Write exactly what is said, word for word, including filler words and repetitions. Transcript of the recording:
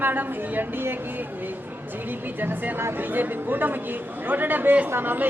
Madam, ఈ ఎన్డీఏకి, TDP, Janasena, BJP కూటమికి నూట డెబ్బై స్థానాల్లో.